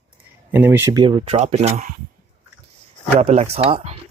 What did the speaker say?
And then we should be able to drop it now. Drop it like it's hot.